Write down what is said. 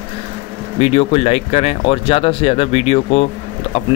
Video को like करें और ज़्यादा से ज़्यादा वीडियो को अपने।